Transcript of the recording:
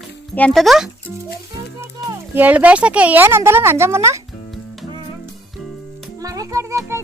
ಎಂತದು? ಎಳ್ ಬೇಯ್ಸಕ್ಕೆ ಏನಂದಲ್ಲ ನಂಜಮ್ಮನ? ಮನೆ.